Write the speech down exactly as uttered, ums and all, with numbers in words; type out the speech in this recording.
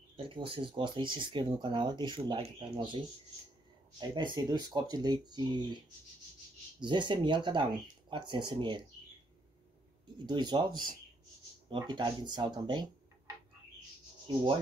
Espero que vocês gostem aí, se inscrevam no canal, deixa o like pra nós aí. Aí vai ser dois copos de leite de duzentos mililitros cada um, quatrocentos mililitros. E dois ovos, uma pitada de sal também. E o óleo.